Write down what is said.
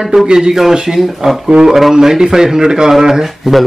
2 kg का machine आपको around 9500 का आ रहा है।